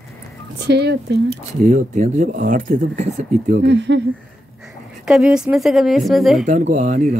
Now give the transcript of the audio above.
6 होते हैं। 6 होते हैं, तो जब 8 थे तो कैसे पीते होगे? कभी उसमें से, कभी उसमें से। लगता है उनको आ नहीं रहा।